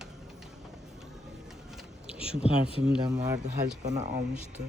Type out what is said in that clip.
Şu parfümden vardı. Halit bana almıştı.